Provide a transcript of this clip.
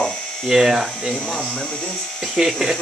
Yeah. Hey, Mom, remember this?